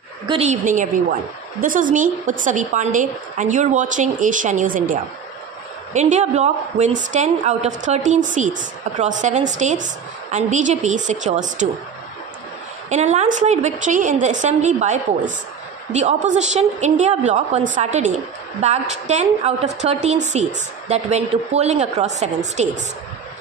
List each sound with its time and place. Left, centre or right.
0.3 s a woman's voice: right
5.9 s a woman's voice: right
12.9 s a woman's voice: right